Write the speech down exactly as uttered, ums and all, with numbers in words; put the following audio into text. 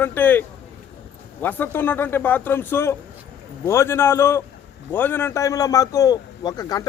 వసతి ఉన్నటువంటి బాత్రూమ్స్, భోజనాలు, భోజనం టైంలో మాకు ఒక గంట.